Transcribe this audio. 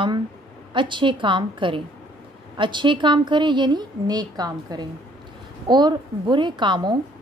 हम अच्छे काम करें, अच्छे काम करें यानी नेक काम करें और बुरे कामों।